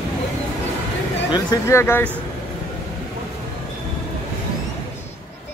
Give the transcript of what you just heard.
We'll sit here, guys.